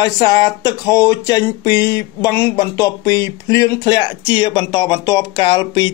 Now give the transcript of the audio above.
ដោយសារទឹកហូរចេញពីបឹងបន្ទាប់ពីភ្លៀងធ្លាក់ជាបន្តបន្ទាប់កាលពី